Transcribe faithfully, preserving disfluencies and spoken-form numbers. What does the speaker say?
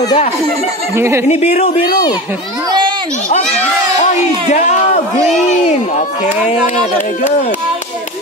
Udah. Ini biru, biru. Green. Oh, oh hijau, green. Oke, very good.